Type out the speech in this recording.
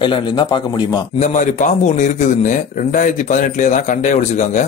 ஐலாண்ட்லயும் தான் பார்க்க முடியுமா. இந்த மாதிரி பாம்பு ஒண்ணு இருக்குதுன்னு 2018 தான் கண்டே பிடிச்சிருக்காங்க.